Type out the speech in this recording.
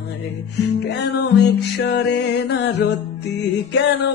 কেন মেঘ সরে না রত্তি, কেন?